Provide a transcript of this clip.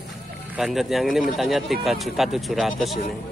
Bandot yang ini mintanya 3.700.000 ini.